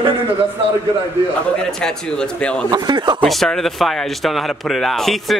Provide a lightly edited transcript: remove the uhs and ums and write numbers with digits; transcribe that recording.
No, no, no, that's not a good idea. I'll go get a tattoo. Let's bail on this. No. We started the fire. I just don't know how to put it out. Keith's